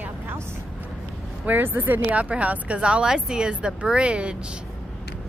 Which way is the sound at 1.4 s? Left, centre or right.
Right.